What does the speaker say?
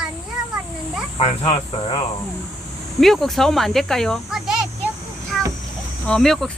안 사왔는데? 안 사왔어요. 미역국 사오면 안 될까요? 네, 미역국 사올게. 미역국.